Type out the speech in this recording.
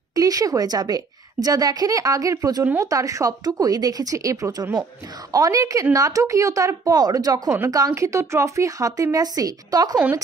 Cliche হয়ে যাবে। যা দেখেনি আগের প্রজন্ম, তার সবটুকুই দেখেছে এ প্রজন্ম। অনেক নাটকীয়তার পর যখন কাঙ্ক্ষিত ট্রফি হাতে মেসি, তখন।